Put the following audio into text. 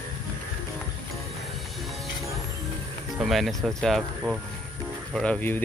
तो मैंने सोचा आपको थोड़ा व्यू।